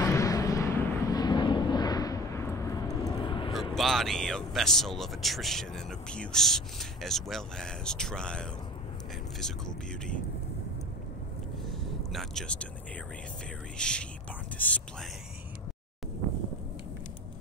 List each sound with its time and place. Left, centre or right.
0.0 s vehicle: centre
3.7 s speech: centre
12.1 s speech: centre
13.7 s speech: centre